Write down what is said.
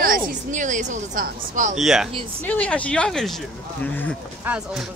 He's nearly as old as us. Well, Yeah. He's nearly as young as you. As old.